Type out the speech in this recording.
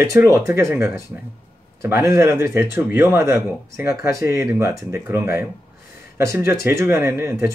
대출을 어떻게 생각하시나요? 자, 많은 사람들이 대출 위험하다고 생각하시는 것 같은데 그런가요? 자, 심지어 제 주변에는 대출